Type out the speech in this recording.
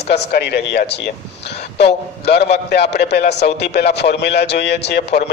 Discuss કરી રહ્યા છીએ. તો દર વખતે આપણે પહેલા સૌથી પહેલા ફોર્મ્યુલા જોઈએ છીએ. ફોર્મ્યુલા.